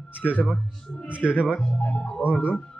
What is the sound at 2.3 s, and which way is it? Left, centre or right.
Speech, left.